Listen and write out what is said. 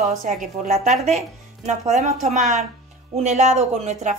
O sea que por la tarde nos podemos tomar un helado con nuestra